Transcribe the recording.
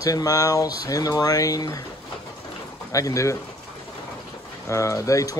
10 miles in the rain. I can do it. Day